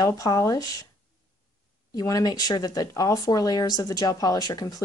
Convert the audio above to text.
Gel polish. You want to make sure that all four layers of the gel polish are complete.